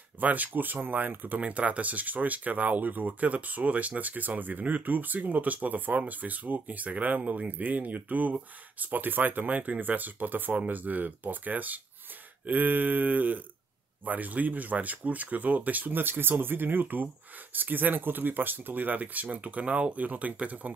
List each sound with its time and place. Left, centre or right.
0.2 s speech: right
1.4 s speech: right